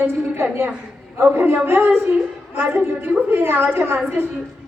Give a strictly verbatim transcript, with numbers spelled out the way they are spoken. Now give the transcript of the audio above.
मी कन्या. अवघ्या नवव्या वर्षी माझ्या ज्योती गुफले नावाच्या माणसाशी.